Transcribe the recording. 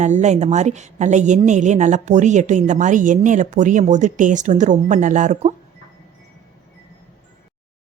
நல்லா இந்த மாதிரி நல்லா எண்ணெயிலே நல்லா பொரியட்டும். இந்த மாதிரி எண்ணெயில் பொரியும் போது டேஸ்ட் வந்து ரொம்ப நல்லாயிருக்கும்.